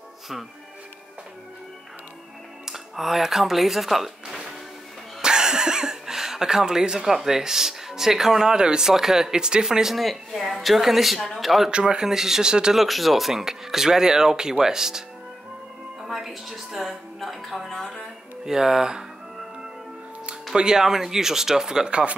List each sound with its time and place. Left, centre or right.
2.6 s speech: centre
9.9 s speech: centre
11.7 s speech: centre
12.7 s speech: centre
16.1 s speech: centre
18.4 s speech: centre
20.5 s speech: centre